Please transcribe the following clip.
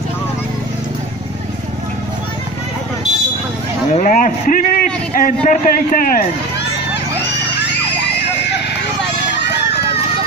Last 3 minutes and 48 seconds.